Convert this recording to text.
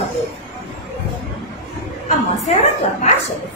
أما سعره 13,000.